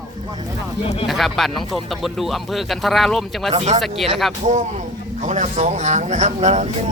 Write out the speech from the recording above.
นะครับบ้านหนองโทมตำบลดูอำเภอกันทรารมจังหวัดศรีสะเกษนะครับ โคมเขาแล้วสองหางนะครับนาเลียน